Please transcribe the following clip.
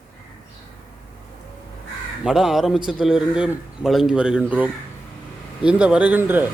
மடம் ஆரம்பித்ததிலிருந்தே வழங்கி வருகின்றோம். இந்த வருகின்ற